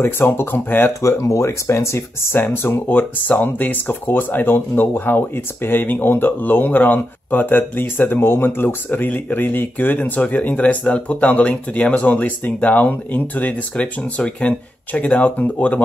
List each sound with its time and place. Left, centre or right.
0.0 s speech: left
1.0 s speech: left